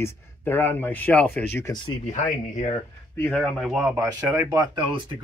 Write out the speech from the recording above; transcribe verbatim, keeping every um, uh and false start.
They're on my shelf, as you can see behind me here. These are on my Wabash set. I bought those to go.